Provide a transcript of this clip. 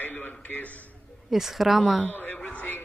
Из храма.